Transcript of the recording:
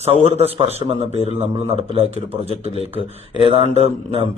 സൗഹൃദ സ്പർശം എന്ന പേരിൽ നമ്മൾ നടപ്പിലാക്കിയ ഒരു പ്രൊജക്ടിലേക്ക് ഏതാണ്ട്